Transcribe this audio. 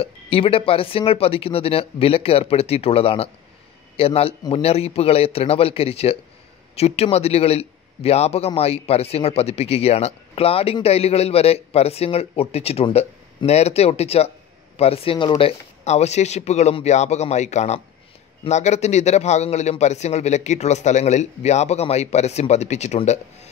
ഇവിടെ പരസ്യങ്ങൾ പതിക്കുന്നതിന് വിലക്ക് ഏർപ്പെടുത്തിയിട്ടുള്ളതാണ്. എന്നാൽ മുന്നറിയിപ്പുകളെ തൃണവൽക്കരിച്ച് ചുറ്റുമതിലുകളിൽ വ്യാപകമായി പരസ്യങ്ങൾ പതിപ്പിക്കുകയാണ്. ക്ലാഡിംഗ് ടൈലുകളിൽ വരെ പരസ്യങ്ങൾ ഒട്ടിച്ചിട്ടുണ്ട്. നേരത്തെ ഒട്ടിച്ച പരസ്യങ്ങളുടെ അവശേഷിപ്പുകളും വ്യാപകമായി കാണാം. നഗരത്തിന്റെ ഇതര ഭാഗങ്ങളിലും പരസ്യങ്ങൾ വിലക്കിയിട്ടുള്ള സ്ഥലങ്ങളിൽ വ്യാപകമായി പരസ്യം പതിപ്പിച്ചിട്ടുണ്ട്.